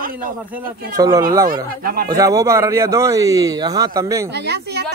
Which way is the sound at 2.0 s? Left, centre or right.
Centre.